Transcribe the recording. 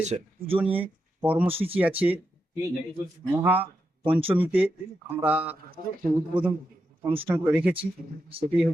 পুজো নিয়ে কর্মসূচি আছে। মহাপঞ্চমীতে আমরা উদ্বোধন অনুষ্ঠান করে রেখেছি, সেটাই।